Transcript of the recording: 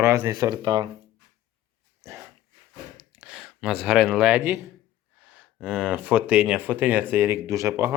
Різні сорта. У нас Грен Леді. Фотиня. Фотиня цей рік дуже поганий.